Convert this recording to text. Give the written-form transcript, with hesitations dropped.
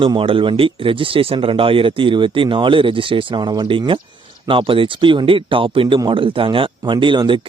Model வண்டி. Registration 2024 registration ஆன வண்டிங்க. 40 HP வண்டி, top end model தாங்க. வண்டியில் வந்து.